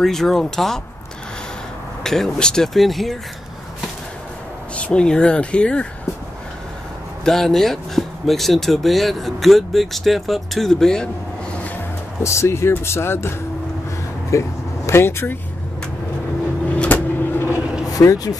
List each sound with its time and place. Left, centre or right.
0.0 s speech: centre
2.0 s speech: centre
4.7 s speech: centre
7.2 s speech: centre
11.5 s music: left
12.2 s speech: left
14.3 s speech: left
14.9 s speech: left
16.7 s vehicle: centre
17.2 s vehicle: left
17.8 s speech: left